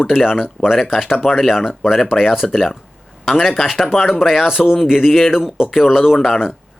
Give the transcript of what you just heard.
ബുദ്ധിമുട്ടിലാണ്, വളരെ കഷ്ടപ്പാടിലാണ്, വളരെ പ്രയാസത്തിലാണ്. അങ്ങനെ കഷ്ടപ്പാടും പ്രയാസവും ഗതികേടും ഒക്കെ ഉള്ളതുകൊണ്ടാണ്.